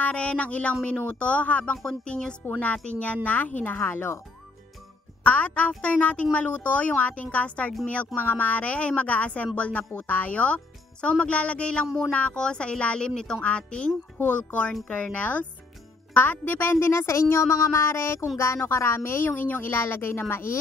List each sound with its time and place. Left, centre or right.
0.0 s speech: centre; by 4.2 s left
5.2 s speech: left
16.8 s a woman's voice: left